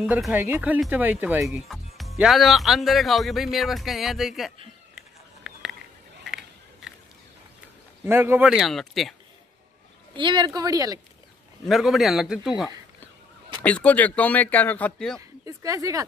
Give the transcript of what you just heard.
अंदर खाएगी खाली चबाई चबाएगी यार, अंदर ही खाओगी भाई, मेरे पास क्या है तरीका। मेरे को बढ़िया लगती है ये, मेरे को बढ़िया लगती है, मेरे को बढ़िया लगती है। तू खा, इसको देखता हूँ मैं कैसे खाती हूँ। इसको ऐसे।